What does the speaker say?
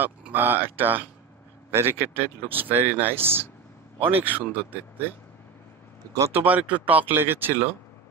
একটা variegated, looks very nice, অনেক সুন্দর দেখতে। গতবার একটু টক লেগেছিল।